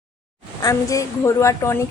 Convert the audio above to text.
আমি যে ঘরোয়া টনিক।